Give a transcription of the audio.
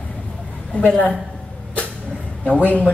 มึงเป็นไร เดี๋ยววิ่งมา